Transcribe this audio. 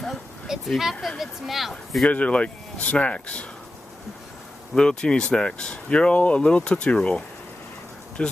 It's half of its mouth. You guys are like snacks. Little teeny snacks. You're all a little Tootsie Roll. Just